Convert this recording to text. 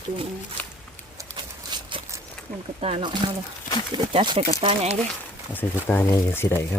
จูมอันนี้ บนกระตาเนาะเฮาเลยสิได้จัดใส่กระตาใหญ่เด้ เอาใส่กระตาใหญ่จังสิได้ครับ